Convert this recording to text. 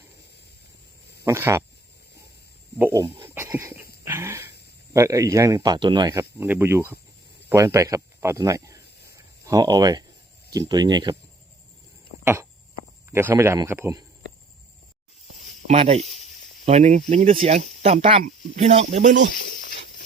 มันขาบ บ่อม แล้วอีกอย่างหนึ่งปลาตัวน้อยครับ มันเลยบ่อยู่ครับ ปล่อยมันไปครับ ปลาตัวน้อย เฮาเอาไว้กินตัวใหญ่ครับ อ้าว เดี๋ยวค่อยมายามมันครับผม มาได้หน่อยหนึ่ง ได้ยินแต่เสียงตามๆ พี่น้องไปเบิ่งดู